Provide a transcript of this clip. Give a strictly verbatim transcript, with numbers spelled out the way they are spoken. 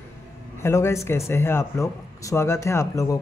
Hello guys, कैसे हैं आप लोग? स्वागत है आप लोगों।